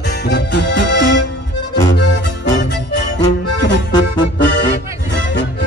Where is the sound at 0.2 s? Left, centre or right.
Left.